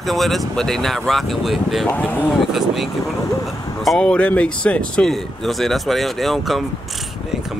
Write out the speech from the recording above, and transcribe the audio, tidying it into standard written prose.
With us, but they not rocking with the movie because we ain't giving no love. You know what I'm saying? Oh, that makes sense too. Yeah, you know what I'm saying? That's why they don't come. They ain't come.